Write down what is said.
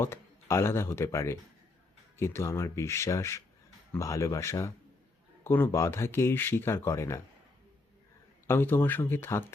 পথ আলাদা হতে পারে, কিন্তু আমার বিশ্বাস, ভালোবাসা কোনো বাধাকেই স্বীকার করে না। আমি তোমার সঙ্গে থাকতে।